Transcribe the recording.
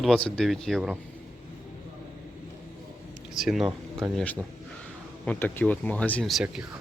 29 євро. Ціна, конечно. Вот такий от магазин всяких.